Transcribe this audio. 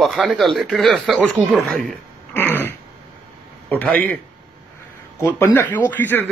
पखाने का लेटरिन का रास्ता उसको ऊपर उठाइए, उठाइए, कोई पंजा वो खींच रहे थे।